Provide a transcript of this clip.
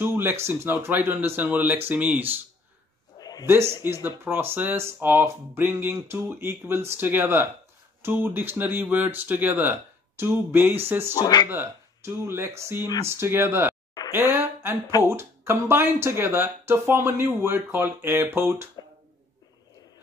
Two lexemes. Now try to understand what a lexeme is. This is the process of bringing two equals together, two dictionary words together, two bases together, two lexemes together. Air and port combined together to form a new word called airport.